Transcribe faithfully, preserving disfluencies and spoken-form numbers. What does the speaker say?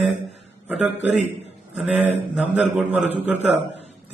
અટક કરી અને નામદાર કોર્ટમાં રજૂ કરતા.